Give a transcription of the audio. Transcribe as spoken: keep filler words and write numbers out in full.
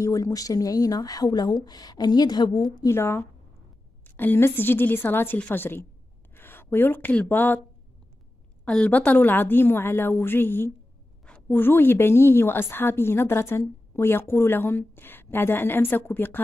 والمجتمعين حوله أن يذهبوا إلى المسجد لصلاة الفجر. ويلقي البطل العظيم على وجوه وجوه بنيه وأصحابه نظرة ويقول لهم بعد أن أمسكوا.